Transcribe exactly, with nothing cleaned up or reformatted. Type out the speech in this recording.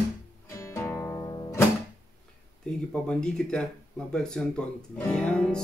Taigi pabandykite labai akcentuojant. Viens.